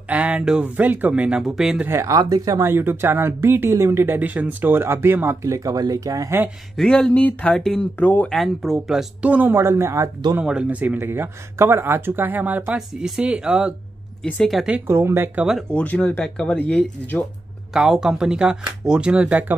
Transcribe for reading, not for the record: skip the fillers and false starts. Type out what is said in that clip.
And welcome, मेरा नाम भूपेंद्र है, आप देख रहे हैं हमारा YouTube channel BT limited edition store. अभी हम आपके लिए कवर लेके आए हैं Realme 13 Pro and Pro Plus। दोनों मॉडल में सेम ही लगेगा। कवर आ चुका है हमारे पास। इसे कहते हैं chrome back cover, original back cover। ये जो काओ कंपनी का original back cover.